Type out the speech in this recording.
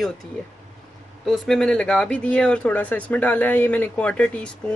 होती है, तो उसमें मैंने लगा भी दिया है और थोड़ा सा इसमें डाला है। ये मैंने 1/4 टीस्पून।